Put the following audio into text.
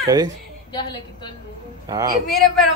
¿Qué dice? Ya se le quitó el nudo. Ah. Y mire, pero.